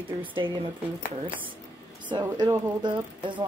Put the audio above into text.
Through Stadium approved purse. So it'll hold up as long.